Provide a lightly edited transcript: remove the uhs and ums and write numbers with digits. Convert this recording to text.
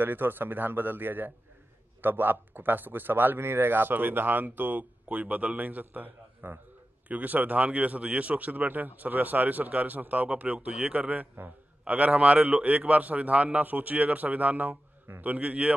दलित और संविधान बदल दिया जाए, तब आपके पास तो कोई सवाल भी नहीं रहेगा। आप संविधान तो कोई बदल नहीं सकता है, हाँ। क्योंकि संविधान की वजह से तो ये सुरक्षित बैठे हैं, सारी सरकारी संस्थाओं का प्रयोग तो ये कर रहे हैं। हाँ। अगर हमारे एक बार संविधान ना सोचिए, अगर संविधान ना हो तो इनकी ये।